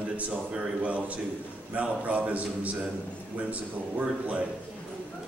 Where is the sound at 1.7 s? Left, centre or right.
Right.